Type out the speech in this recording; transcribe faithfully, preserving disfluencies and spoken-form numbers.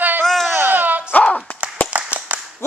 Five. Ah!